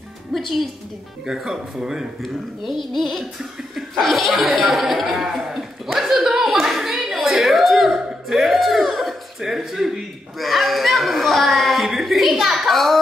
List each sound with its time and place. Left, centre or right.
0.3 s a woman's voice: centre
1.2 s speech: centre
2.2 s speech: centre
6.2 s clapping: centre
7.0 s a sound: centre
12.6 s child singing: centre